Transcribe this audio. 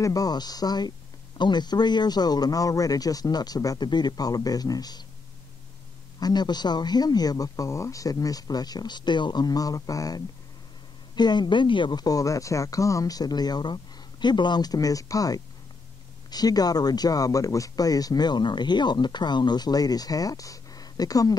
Boy a sight? Only 3 years old and already just nuts about the beauty parlor business. I never saw him here before, said Miss Fletcher, still unmollified. He ain't been here before, that's how come, said Leota. He belongs to Miss Pike. She got her a job, but it was Fay's millinery. He oughtn't to try on those ladies' hats. They come